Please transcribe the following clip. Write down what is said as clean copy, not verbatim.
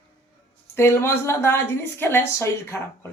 তেল মশলা দেওয়া জিনিস খেলে শরীর খারাপ করে।